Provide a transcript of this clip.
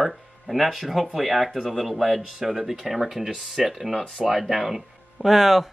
And that should hopefully act as a little ledge so that the camera can just sit and not slide down. Well,